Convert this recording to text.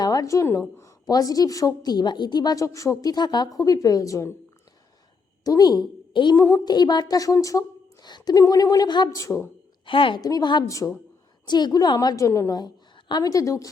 যাওয়ার জন্য পজিটিভ শক্তি বা ইতিবাচক শক্তি থাকা খুবই প্রয়োজন। তুমি এই মুহূর্তে এই বার্তা শুনছো, তুমি মনে মনে ভাবছো, হ্যাঁ তুমি ভাবছো যে এগুলো আমার জন্য নয়, আমি তো দুঃখী।